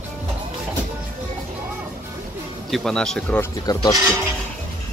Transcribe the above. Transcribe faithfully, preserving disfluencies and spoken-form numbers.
Типа нашей крошки картошки.